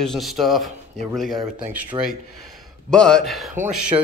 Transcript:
And stuff. You really got everything straight. But I want to show